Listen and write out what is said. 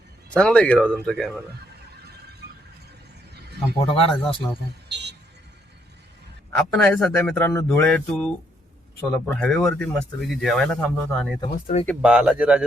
चांगलं आहे की राव तुमचा कॅमेरा. फोटो काढायचा असला होता. आपण आहे सध्या मित्रांनो धुळे टू सोलापूर हायवेवरती. मस्तपैकी जेवायला थांबलो होतो आणि इथं मस्तपैकी बालाजी राजा.